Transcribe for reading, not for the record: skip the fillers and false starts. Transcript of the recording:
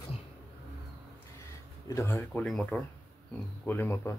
Etu hai cooling motor, cooling motor.